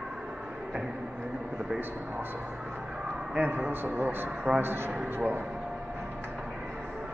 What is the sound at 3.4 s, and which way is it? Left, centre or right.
A man's voice, right.